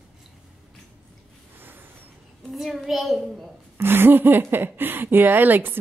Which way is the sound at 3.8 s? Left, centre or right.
Right.